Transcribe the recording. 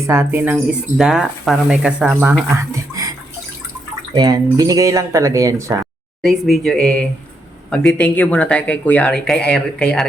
Sa atin ng isda para may kasama ang atin. Ayan, binigay lang talaga yan siya. Today's video eh, magti-thank you muna tayo kay Kuya Ari, kay Ari.